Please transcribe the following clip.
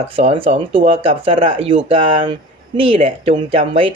อักษรสองตัวกับสระอยู่กลาง นี่แหละจงจำไว้